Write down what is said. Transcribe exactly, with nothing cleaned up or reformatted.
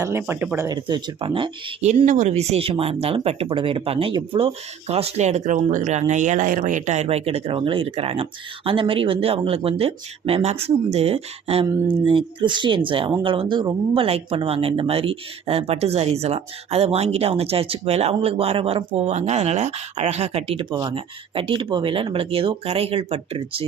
கலர்லேயும் பட்டு புடவை எடுத்து வச்சுருப்பாங்க. என்ன ஒரு விசேஷமாக இருந்தாலும் பட்டு புடவை எடுப்பாங்க. எவ்வளோ காஸ்ட்லியாக எடுக்கிறவங்களும் இருக்கிறாங்க, ஏழாயிரரூபா எட்டாயிரரூபாய்க்கு எடுக்கிறவங்களும் இருக்கிறாங்க. அந்த மாதிரி வந்து அவங்களுக்கு வந்து மே மேக்ஸிமம் வந்து கிறிஸ்டியன்ஸு அவங்கள வந்து ரொம்ப லைக் பண்ணுவாங்க இந்த மாதிரி பட்டு சாரீஸ் எல்லாம். அதை வாங்கிட்டு அவங்க சர்ச்சுக்கு போகையில அவங்களுக்கு வாரம் வாரம் போவாங்க. அதனால் அழகாக கட்டிட்டு போவாங்க. கட்டிட்டு போகையில நம்மளுக்கு ஏதோ கறைகள் பட்டுருச்சு.